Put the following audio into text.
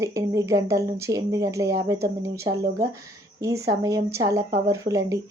8 గంటల నుంచి 8 గంటల 59 నిమిషాల్లోగా ఈ సమయం చాలా పవర్ఫుల్ అండి.